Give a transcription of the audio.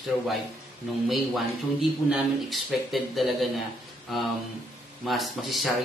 White nung May 1. So hindi po namin expected talaga na mas masisaryan.